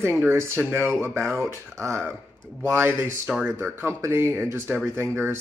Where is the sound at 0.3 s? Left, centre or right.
Right.